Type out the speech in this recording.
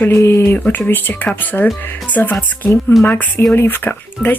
Czyli oczywiście Kapsel, Zawadzki, Max i Oliwka. Dajcie